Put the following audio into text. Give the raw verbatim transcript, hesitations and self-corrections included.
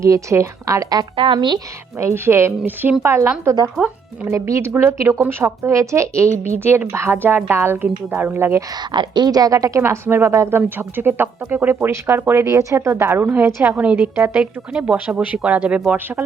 গিয়েছে। আর একটা আমি এই সে শিম পারলাম, তো দেখো মানে বীজগুলো কীরকম শক্ত হয়েছে। এই বীজের ভাজা ডাল কিন্তু দারুণ লাগে। আর এই জায়গাটাকে মাসুমের বাবা একদম ঝকঝকে তকতকে করে পরিষ্কার করে দিয়েছে, তো দারুণ হয়েছে। এখন এই দিকটাতে একটুখানি বসাবসি করা যাবে বর্ষাকালে।